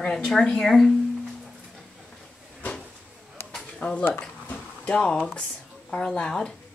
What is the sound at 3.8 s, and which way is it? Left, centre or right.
Speech, left.